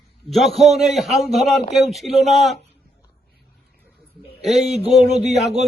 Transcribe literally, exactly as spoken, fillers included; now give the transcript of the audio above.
যখন এই হাল ধরার কেউ ছিল না, এই গৌরনদী আগল।